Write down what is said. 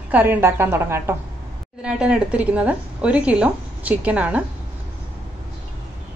കറി ഉണ്ടാക്കാൻ തുടങ്ങാം കേട്ടോ. ഇതിനായിട്ട് ഞാൻ എടുത്തിരിക്കുന്നത് 1 കിലോ ചിക്കനാണ്.